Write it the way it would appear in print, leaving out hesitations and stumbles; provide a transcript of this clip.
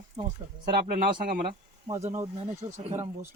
नमस्कार sir. Sir, आपलं नाव सांगा मला. माझं नाव ज्ञानेश्वर सखाराम भोसले.